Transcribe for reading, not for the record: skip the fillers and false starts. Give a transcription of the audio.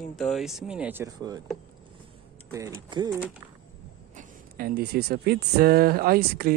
Toys miniature food. Very good. And this is a pizza, ice cream.